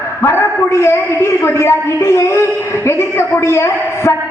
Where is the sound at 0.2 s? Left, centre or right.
Left.